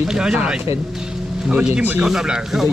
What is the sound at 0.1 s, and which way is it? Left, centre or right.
Speech, centre.